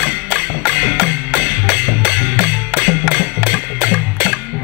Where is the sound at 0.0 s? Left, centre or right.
Right.